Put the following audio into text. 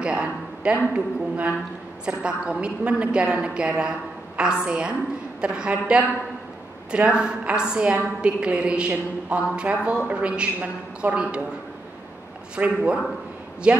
Dan dukungan serta komitmen negara-negara ASEAN terhadap Draft ASEAN Declaration on Travel Arrangement Corridor Framework yang